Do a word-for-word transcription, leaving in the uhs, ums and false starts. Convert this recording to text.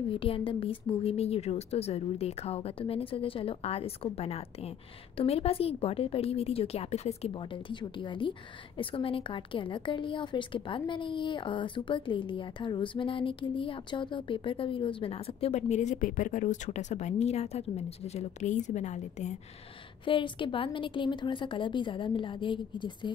Beauty and the Beast movie में ये रोज़ तो ज़रूर देखा होगा, तो मैंने सोचा चलो आज इसको बनाते हैं। तो मेरे पास ये एक बॉटल पड़ी हुई थी जो कि एपीफिस की बॉटल थी, छोटी वाली। इसको मैंने काट के अलग कर लिया और फिर इसके बाद मैंने ये सुपर क्ले लिया था रोज़ बनाने के लिए। आप चाहो तो पेपर का भी रोज़ बना सकते हो, बट मेरे से पेपर का रोज़ छोटा सा बन नहीं रहा था, तो मैंने सोचा चलो क्ले ही से बना लेते हैं। फिर इसके बाद मैंने क्ले में थोड़ा सा कलर भी ज़्यादा मिला दिया क्योंकि जिससे।